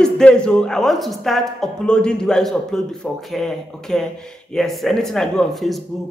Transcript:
These days, oh, I want to start uploading the way I used to upload before, okay? Yes, anything I do on Facebook.